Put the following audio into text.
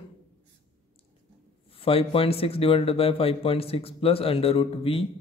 5.6 divided by 5.6 plus under root V.